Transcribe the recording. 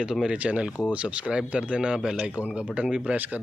तो मेरे चैनल को सब्सक्राइब कर देना, बेल आइकॉन का बटन भी प्रेस कर।